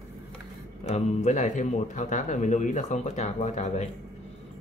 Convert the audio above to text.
Với lại thêm một thao tác là mình lưu ý là không có chà qua chà về.